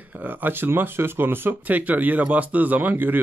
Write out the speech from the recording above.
Açılma söz konusu. Tekrar yere bastığı zaman görüyorsunuz.